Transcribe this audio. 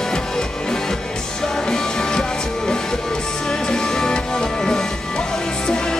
While you stand.